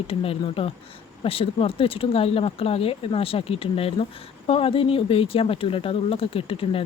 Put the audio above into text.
ട്ടുണ്ടായിരുന്നു കേട്ടോ. പക്ഷെ അത് പുറത്ത് വെച്ചിട്ടും കാര്യമില്ല, മക്കളാകെ നാശാക്കിയിട്ടുണ്ടായിരുന്നു. അപ്പോൾ അതിനി ഉപയോഗിക്കാൻ പറ്റില്ല കേട്ടോ. അത് ഉള്ളൊക്കെ കെട്ടിട്ടുണ്ടായിരുന്നു.